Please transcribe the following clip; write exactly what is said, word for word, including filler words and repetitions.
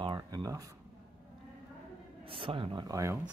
Are enough cyanide ions.